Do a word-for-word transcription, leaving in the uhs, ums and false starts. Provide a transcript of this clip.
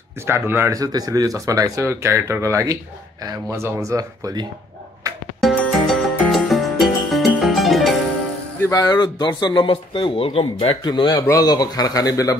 Start हुन आँटेको छ, त्यसैले यो चस्मा लागेको छ क्यारेक्टरको लागि। ए मजा आउँछ भोलि। साथीभाइहरू दर्शक नमस्ते, welcome back to नयाँ ब्लग। अब खाना खाने बेला।